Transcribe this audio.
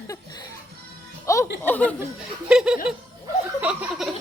Oh.